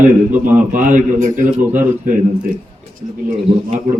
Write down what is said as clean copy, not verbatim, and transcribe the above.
ఇప్పుడు మా ఫాదర్ ఇక్కడ కట్టేటప్పుడు ఒకసారి వచ్చాయి అంతే, చిన్నపిల్లడు. మాకు కూడా.